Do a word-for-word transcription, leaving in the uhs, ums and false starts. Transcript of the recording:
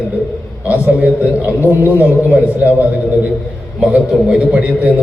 ആ സമയത്ത് അന്നൊന്നും നമുക്ക് മനസ്സിലാവാതിരുന്ന ഒരു മഹത്വം മൊയ്തു പടിയത്ത് എന്ന്.